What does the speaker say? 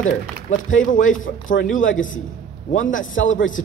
Let's pave a way for a new legacy, one that celebrates the